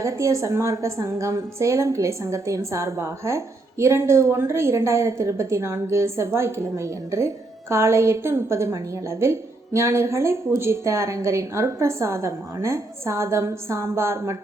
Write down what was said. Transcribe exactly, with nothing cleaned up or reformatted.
அகத்தியர் சன்மார்க்க சங்கம் சேலம் கிளை சங்கத்தின் சார்பாக இரண்டு ஒன்று இரண்டாயிரத்தி இருபத்தி நான்கு செவ்வாய்க்கிழமை அன்று காலை எட்டு முப்பது மணியளவில் ஞானியர்களை பூஜித்த அரங்கரின் அருட்பிரசாதமான சாதம், சாம்பார் மற்றும்.